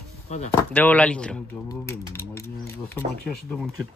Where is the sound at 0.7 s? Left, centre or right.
Centre.